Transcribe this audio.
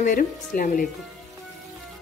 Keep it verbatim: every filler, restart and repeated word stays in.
വരും. അസ്സലാമു അലൈക്കും.